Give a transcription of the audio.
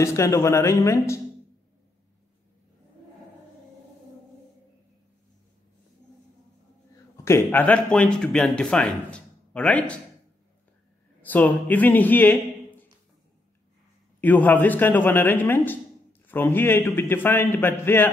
This kind of an arrangement. Okay, at that point it will be undefined, all right? So even here, you have this kind of an arrangement. From here it will be defined, but there.